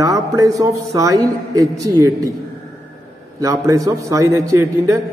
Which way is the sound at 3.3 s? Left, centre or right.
Centre.